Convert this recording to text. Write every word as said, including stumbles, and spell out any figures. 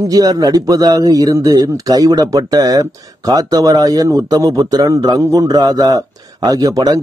எம்ஜிஆர் நடிப்பதாக இருந்து கைவிடப்பட்ட காத்தவராயன், உத்தமபுத்திரன், ரங்கூன் ராதா ஆகிய படங்கள்.